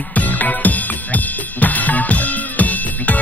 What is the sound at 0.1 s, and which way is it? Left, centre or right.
Drum kit, left.